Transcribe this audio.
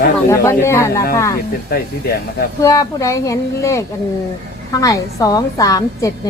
แล้วก็เนี่ยล่ะค่ะ ขีดเส้นใต้สีแดงนะครับ เพื่อผู้ใดเห็นเลขอันเท่าไหร่237